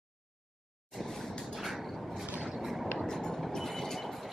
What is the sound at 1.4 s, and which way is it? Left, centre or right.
Vehicle, centre.